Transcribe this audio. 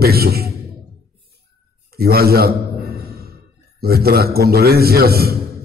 Pesos. Y vaya nuestras condolencias.